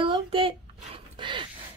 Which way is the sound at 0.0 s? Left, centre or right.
Right.